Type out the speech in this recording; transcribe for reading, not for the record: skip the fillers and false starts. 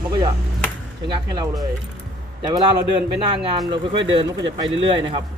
มันก็จะ ชะงักให้เราเลย แต่เวลาเราเดินไปหน้างานเราค่อยๆเดินมันก็จะไปเรื่อยๆนะครับ